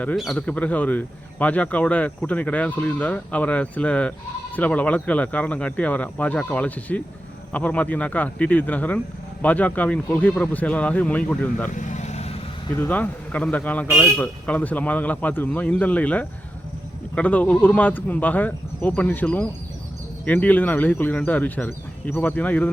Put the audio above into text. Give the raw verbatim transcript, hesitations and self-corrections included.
அதற்கு பிறகு அவர் பாஜகவோட கூட்டணி கிடையாதுன்னு சொல்லியிருந்தார். அவரை சில சில பல வழக்குகளை காரணம் காட்டி அவரை பாஜக வளைச்சிச்சு. அப்புறம் பார்த்தீங்கன்னாக்கா டிடிவி தினகரன் பாஜகவின் கொள்கை பரப்பு செயலாளராக முழங்கிக் கொண்டிருந்தார். இதுதான் கடந்த காலங்களில் இப்போ கடந்த சில மாதங்களாக பார்த்துக்கிட்டு இருந்தோம். இந்த நிலையில் கடந்த ஒரு ஒரு மாதத்துக்கு முன்பாக ஓ பன்னீர்செல்வம் என்டிஏலேருந்து நான் விலகிக் கொள்கிறேன் என்று அறிவித்தார். இப்போ பார்த்தீங்கன்னா இறுதி.